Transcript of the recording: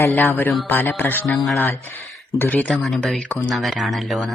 എല്ലാവരും പല പ്രശ്നങ്ങളാൽ ദുരിതമനുഭവിക്കുന്നവരാണല്ലോ.